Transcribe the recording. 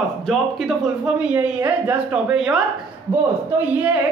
Job की तो full form ही यही है, just obey your boss. तो ये।